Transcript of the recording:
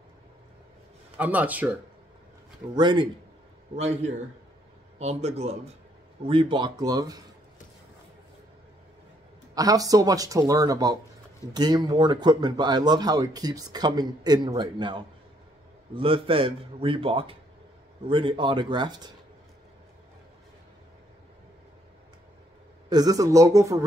I'm not sure. Rennie, right here on the glove. Reebok glove. I have so much to learn about game-worn equipment, but I love how it keeps coming in right now. Lefebvre, Reebok, Rennie autographed. Is this a logo for